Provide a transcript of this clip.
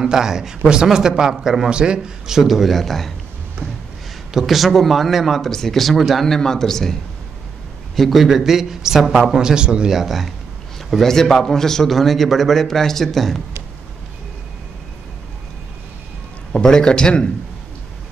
है वो समस्त पाप कर्मों से शुद्ध हो जाता है। तो कृष्ण को मानने मात्र से, कृष्ण को जानने मात्र से ही कोई व्यक्ति सब पापों से शुद्ध हो जाता है। और वैसे पापों से शुद्ध होने के बड़े बड़े प्रायश्चित हैं और बड़े कठिन।